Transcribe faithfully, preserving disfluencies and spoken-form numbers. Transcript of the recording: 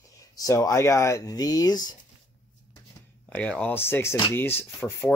So I got these. I got all six of these for four.